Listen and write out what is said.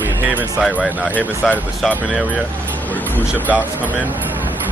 We in Havensight right now. Havensight is the shopping area where the cruise ship docks come in.